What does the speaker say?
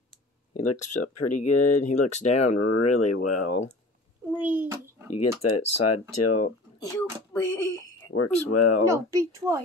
He looks up pretty good. He looks down really well. You get that side tilt. Works well. No, be twice.